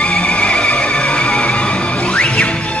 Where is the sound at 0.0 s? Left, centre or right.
Left.